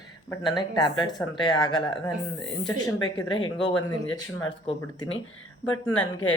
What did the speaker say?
But ನನಗೆ tablets ಅಂದರೆ ಆಗಲ್ಲ. ನಾನು ಇಂಜೆಕ್ಷನ್ ಬೇಕಿದ್ದರೆ ಹೆಂಗೋ ಒಂದು ಇಂಜೆಕ್ಷನ್ ಮಾಡಿಸ್ಕೊಬಿಡ್ತೀನಿ. ಬಟ್ ನನಗೆ.